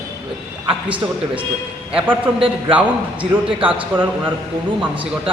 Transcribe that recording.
আকৃষ্ট করতে ব্যস্ত। Apart from that, ground জিরোতে কাজ করার ওনার কোনো মানসিকতা।